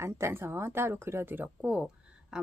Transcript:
안단선 따로 그려드렸고,